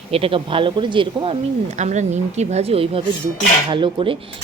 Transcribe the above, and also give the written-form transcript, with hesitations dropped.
এটাকে ভালো করে যেরকম আমরা নিমকি ভাজি ওইভাবে দু পিঠ ভালো করে।